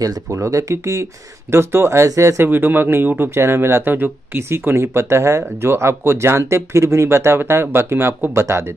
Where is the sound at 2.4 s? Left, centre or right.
Right.